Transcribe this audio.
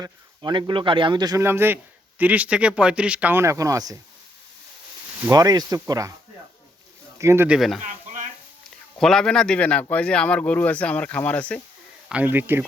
অনেকগুলো কাড়ি, আমি তো শুনলাম যে 30 থেকে 35 কাহন এখনও আছে ঘরে স্তূপ করা, কিন্তু দেবে না, খোলাবে না, দিবে না। কয় যে আমার গরু আছে, আমার খামার আছে, আমি বিক্রি।